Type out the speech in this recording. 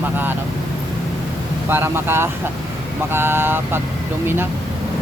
Maka ano, para makapagdumi na.